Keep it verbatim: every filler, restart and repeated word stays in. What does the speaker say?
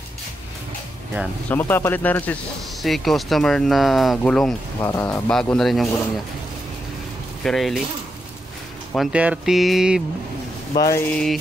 Yan. So magpapalit na rin si, si customer na gulong para bago na rin yung gulong niya. Pirelli one thirty by.